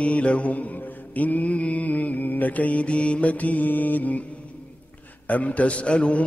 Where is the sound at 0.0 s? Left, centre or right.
Left.